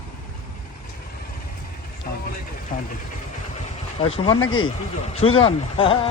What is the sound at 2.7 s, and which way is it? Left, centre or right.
Vehicle, left.